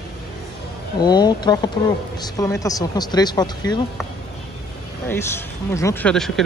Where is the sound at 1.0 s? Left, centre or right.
Centre.